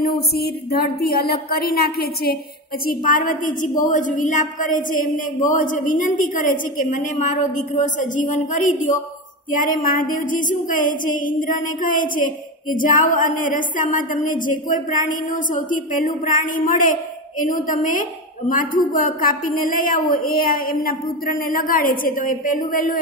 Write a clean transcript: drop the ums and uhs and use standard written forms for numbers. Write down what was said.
એનું શિર ધડથી અલગ કરી નાખે છે. પછી પાર્વતીજી બહુ જ વિલાપ કરે છે, એમને બહુ જ વિનંતી કરે છે કે મને મારો દીકરો સજીવન કરી દ્યો. ત્યારે મહાદેવજી શું કહે છે? ઇન્દ્રને કહે છે કે જાઓ અને રસ્તામાં તમને જે કોઈ પ્રાણીનું સૌથી પહેલું પ્રાણી મળે એનું તમે માથું કાપીને લઈ આવો. એ એમના પુત્રને લગાડે છે. તો એ પહેલું વહેલું.